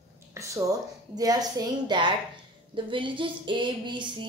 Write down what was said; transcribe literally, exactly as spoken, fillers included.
So they are saying that the villages A, B, C.